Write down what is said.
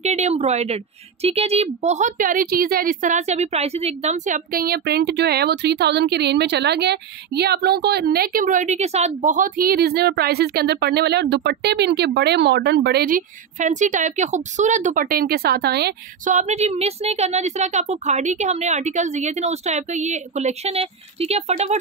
Embroidered, ठीक है जी, बहुत प्यारी चीज़ है। जिस तरह से अभी प्राइसेस एकदम से अप गई हैं, प्रिंट जो है वो 3000 की रेंज में चला गया है। ये आप लोगों को नेक एम्ब्रॉयडरी के साथ बहुत ही रीजनेबल प्राइसेस के अंदर पड़ने वाले हैं। और दुपट्टे भी इनके बड़े मॉडर्न, बड़े जी फैंसी टाइप के खूबसूरत दुपट्टे इनके साथ आए हैं। सो आपने जी मिस नहीं करना। जिस तरह का आपको खाड़ी के हमने आर्टिकल्स दिए थे ना, उस टाइप का ये कलेक्शन है, ठीक है। फटाफट।